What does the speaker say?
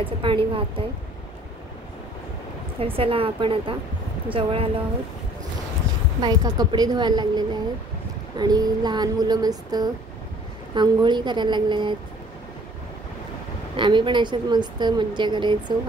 पाणी वाहत आहे. तर चला, आपण आता जवळ आलो आहोत. बायका कपडे धुवायला लागलेले आहेत आणि लहान मुलं मस्त आंघोळी करायला लागलेले आहेत. आम्ही पण अशाच मस्त मज्जा करायचो.